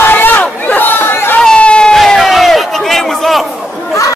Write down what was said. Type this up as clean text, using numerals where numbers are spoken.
The game was off.